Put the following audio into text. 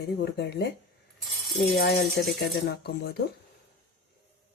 ಹುರ್ಗಡ್ಲೆ. ನೀವು ಯಾವ ಅಳತೆ ಬೇಕಾದ್ರೂ ಹಾಕ್ಕೊಬೋದು.